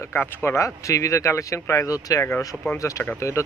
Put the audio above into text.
কাজ করা থ্রি পিসের কালেকশন, প্রাইস হচ্ছে 1150 টাকা। তো এটা।